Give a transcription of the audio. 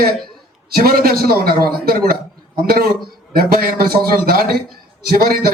చివరి దశలో ఉన్నారు వాళ్ళందరూ కూడా. అందరూ 70-80 సంవత్సరాలు దాటి చివరి దశ.